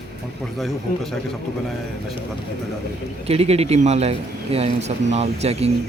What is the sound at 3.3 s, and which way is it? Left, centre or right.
Speech, right.